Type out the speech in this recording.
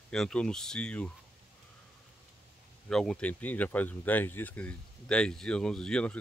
Entrou no cio já há algum tempinho, já faz uns 10 dias, 10 dias, 11 dias. Nós